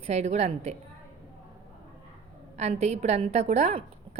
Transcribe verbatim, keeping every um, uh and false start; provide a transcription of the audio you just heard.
Side కూడా అంతే. అంతే. ఇప్పుడు అంతా కూడా.